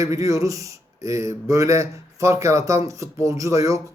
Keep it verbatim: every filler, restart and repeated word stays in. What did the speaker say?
Biliyoruz. E, böyle fark yaratan futbolcu da yok.